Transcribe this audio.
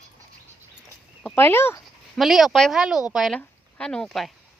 ออกไปแล้วมะลิออกไปพาลูกออกไปแล้วพาหนูออกไป